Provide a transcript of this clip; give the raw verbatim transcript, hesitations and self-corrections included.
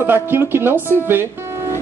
Daquilo que não se vê.